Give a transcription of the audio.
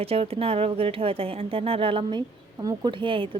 त्याच्यावरती नारळ वगैरे ठेवायचा आहे आणि त्या नारळाला मी मुकुट हे आहे तो.